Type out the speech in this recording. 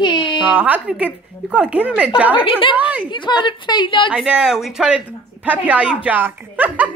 Oh, how can you give? You've got to give him it, Jack. He's trying to play nice. I know, we trying to puppy eye you, Jack.